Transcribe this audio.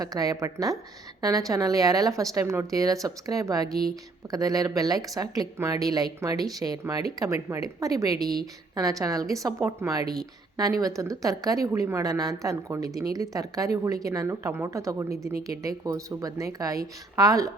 ಸಖರಾಯಪಟ್ಟಣ. ನನ್ನ ಚಾನಲ್ ಯಾರೆಲ್ಲ first time ನೋಡ್ತಿದ್ದೀರಾ, ಸಬ್ಸ್ಕ್ರೈಬ್ ಆಗಿ, ಪಕ್ಕದಲ್ಲಿರೋ ಬೆಲ್ಲೈಕ್ ಸಹ ಕ್ಲಿಕ್ ಮಾಡಿ, ಲೈಕ್ ಮಾಡಿ, ಶೇರ್ ಮಾಡಿ, ಕಮೆಂಟ್ ಮಾಡಿ ಮರಿಬೇಡಿ. ನನ್ನ ಚಾನಲ್ಗೆ ಸಪೋರ್ಟ್ ಮಾಡಿ. ನಾನಿವತ್ತೊಂದು ತರಕಾರಿ ಹುಳಿ ಮಾಡೋಣ ಅಂತ ಅಂದ್ಕೊಂಡಿದ್ದೀನಿ. ಇಲ್ಲಿ ತರಕಾರಿ ಹುಳಿಗೆ ನಾನು ಟೊಮೊಟೊ ತೊಗೊಂಡಿದ್ದೀನಿ, ಗೆಡ್ಡೆಕೋಸು, ಬದನೆಕಾಯಿ, ಆಲ್.